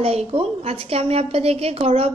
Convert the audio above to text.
আলাইকুম। আজকে আমি আপনাদেরকে ঘরোয়া